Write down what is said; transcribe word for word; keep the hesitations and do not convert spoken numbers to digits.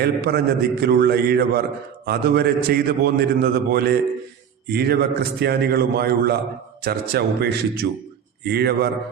മേൽപ്പറഞ്ഞ ദിക്കിലുള്ള ഈഴവർ അതുവരെ ചെയ്തു പോന്നിരുന്നതുപോലെ ഈഴവ ക്രിസ്ത്യാനികളുമായുള്ള ചർച്ച ഉപേക്ഷിച്ചു. ഈഴവർ.